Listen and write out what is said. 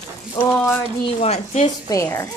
Or do you want this bear?